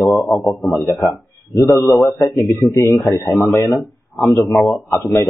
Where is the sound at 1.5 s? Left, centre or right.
Left.